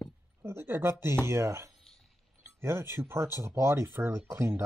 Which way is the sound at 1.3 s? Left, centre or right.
Right.